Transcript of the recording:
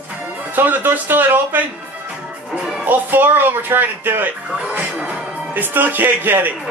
Some of the door's still ain't open. All four of them are trying to do it. They still can't get it.